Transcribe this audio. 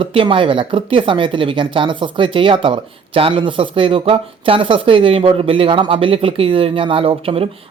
കൃത്യമായ വില കൃത്യസമയത്ത് ലഭിക്കാൻ ചാനൽ സബ്സ്ക്രൈബ് ചെയ്യാത്തവർ ചാനൽ ഒന്ന് സബ്സ്ക്രൈബ് ചെയ്ത് വെക്കുക. ചാനൽ സബ്സ്ക്രൈബ് ചെയ്ത് കഴിയുമ്പോൾ ഒരു ബെല്ല് കാണാം. ആ ബെല്ല് ക്ലിക്ക് ചെയ്ത് കഴിഞ്ഞാൽ നാല് ഓപ്ഷൻ വരും.